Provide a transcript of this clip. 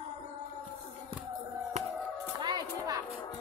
Baik, sini, Pak.